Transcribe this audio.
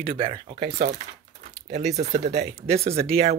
You do better. Okay, so that leads us to today. This is a DIY.